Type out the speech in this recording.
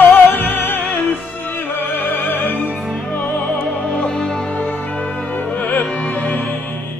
Il silenzio.